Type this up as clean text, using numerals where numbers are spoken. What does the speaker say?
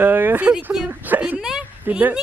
ചിരിക്കും. പിന്നെ.